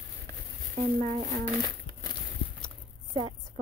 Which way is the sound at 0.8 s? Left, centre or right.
Right.